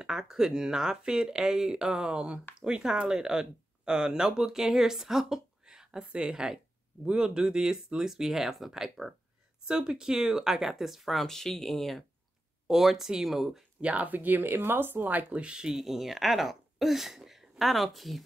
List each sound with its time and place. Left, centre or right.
0.0 s speech: centre
13.7 s speech: right
15.7 s speech: centre